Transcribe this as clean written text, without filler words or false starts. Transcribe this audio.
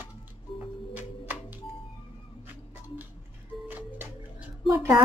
Uma